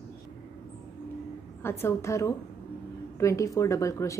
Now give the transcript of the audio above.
हा चौथा row 24 double crochet.